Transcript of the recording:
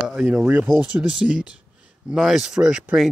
You know, reupholstered the seat. Nice fresh paint.